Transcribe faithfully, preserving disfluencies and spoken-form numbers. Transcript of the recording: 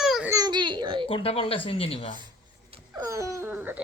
কোনটা পাল্টা সিএনজি নিবা?